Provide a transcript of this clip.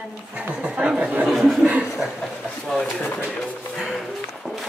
It's fine. Well, I did.